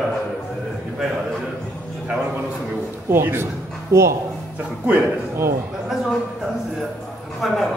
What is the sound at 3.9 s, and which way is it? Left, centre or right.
Speech, right.